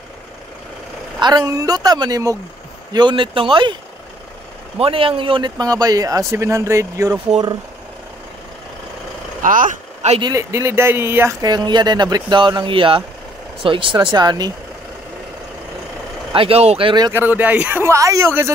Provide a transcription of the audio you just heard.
Arang nindota man nimog unit nong oy. Mo ni ang unit mga bay, 700 Euro 4. Ah, ay dili dai niya kay ang iya dai na breakdown ang iya. So extra siya ani. Ay go kay real cargo di ay. Maayo kasi.